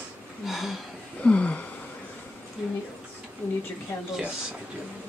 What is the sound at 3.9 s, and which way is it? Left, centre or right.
Speech, left.